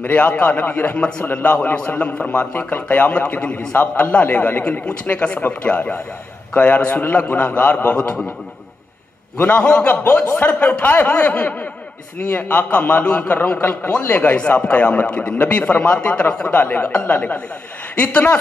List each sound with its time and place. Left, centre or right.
0.0 s speech: left
3.5 s speech: left
9.4 s speech: left
17.9 s speech: centre